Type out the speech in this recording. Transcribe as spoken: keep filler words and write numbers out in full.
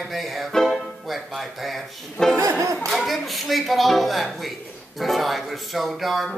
May have wet my pants. I didn't sleep at all that week, 'cause I was so darn